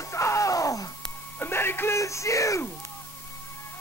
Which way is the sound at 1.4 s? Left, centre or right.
Left.